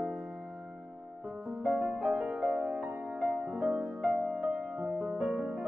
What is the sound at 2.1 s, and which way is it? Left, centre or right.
Music, right.